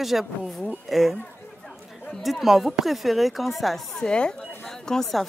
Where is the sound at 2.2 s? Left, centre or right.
Centre.